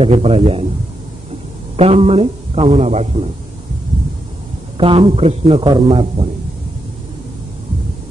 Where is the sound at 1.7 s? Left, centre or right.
Right.